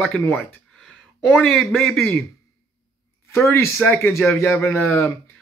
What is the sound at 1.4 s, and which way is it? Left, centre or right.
Speech, centre.